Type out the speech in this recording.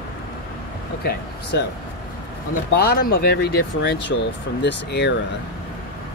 Okay, so on the bottom of every differential from this era,